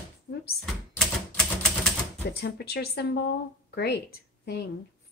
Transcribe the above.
Oops. The temperature symbol, great thing.